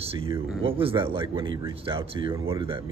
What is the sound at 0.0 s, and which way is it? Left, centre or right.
Speech, centre.